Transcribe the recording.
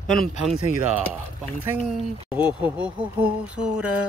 너는 방생이다. 방생. 호호호호호 소라.